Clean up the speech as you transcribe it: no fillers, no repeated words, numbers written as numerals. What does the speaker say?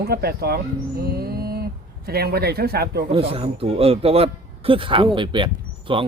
ก็82แสดงว่าได้ทั้งสามตัวกับสอง เออสามตัวเออแต่ว่าคือขามไป82